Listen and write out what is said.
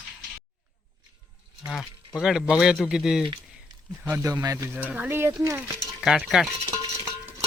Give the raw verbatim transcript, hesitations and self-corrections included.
हा पकड, बघूया तू किती हा दम आहे तुझा. खाली येत नाही. काढ काढ.